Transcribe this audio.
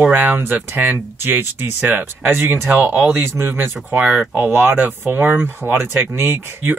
Rounds of 10 GHD situps. As you can tell, all these movements require a lot of form, a lot of technique. You